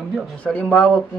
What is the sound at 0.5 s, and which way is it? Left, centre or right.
Speech, left.